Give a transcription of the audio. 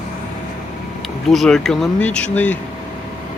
Дуже економічний.